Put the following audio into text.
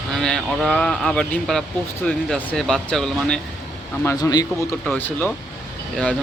মানে ওরা আবার ডিম পাড়া প্রস্তুতি নিতে আছে বাচ্চাগুলো। মানে আমার যখন এই কবুতরটা হয়েছিল,